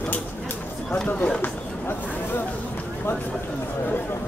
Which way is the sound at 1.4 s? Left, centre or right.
Left.